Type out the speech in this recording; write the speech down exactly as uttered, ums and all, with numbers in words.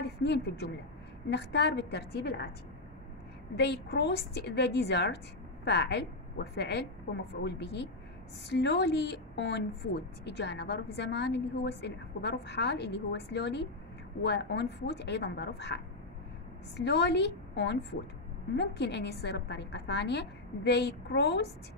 اثنين في الجملة. نختار بالترتيب الآتي: They crossed the desert، فاعل وفعل ومفعول به. Slowly on foot، إجانا ظرف زمان اللي هو، عفوا، ظرف حال اللي هو slowly، و on foot أيضا ظرف حال. Slowly on foot. ممكن أن يصير بطريقة ثانية: They crossed.